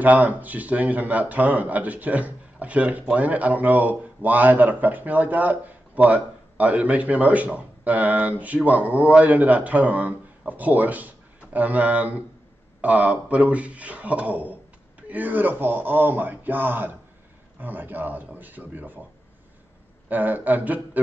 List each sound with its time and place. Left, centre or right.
0.0 s speech: right
20.1 s speech: right